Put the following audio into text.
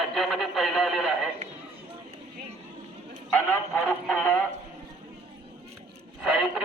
राज्यामध्ये पहिला आलेला आहे. अनाम फारुख मुल्ला, सावित्री.